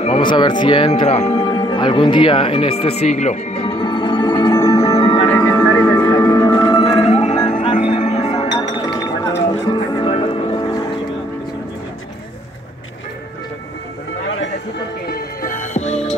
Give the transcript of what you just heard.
Vamos a ver si entra algún día en este siglo.